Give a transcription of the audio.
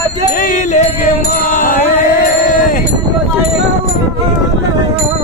देईल गे माये.